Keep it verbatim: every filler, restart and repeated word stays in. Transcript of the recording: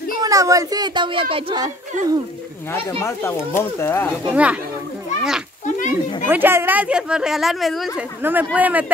Una bolsita voy a cachar. Nada que malta, bombón te da. Muchas gracias por regalarme dulces. No me pude meter.